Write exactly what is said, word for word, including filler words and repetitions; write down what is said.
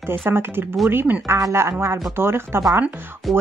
سمكة البوري من أعلى أنواع البطارخ طبعا.